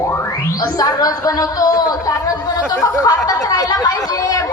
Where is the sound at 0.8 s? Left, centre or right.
Left.